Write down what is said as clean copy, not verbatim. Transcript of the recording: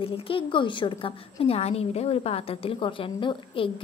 ഇതിലേക്ക് എഗ്ഗ് ഒഴിച്ചു കൊടുക്കാം. അപ്പോൾ ഞാനിവിടെ ഒരു പാത്രത്തിൽ കുറച്ച് 2 എഗ്ഗ്.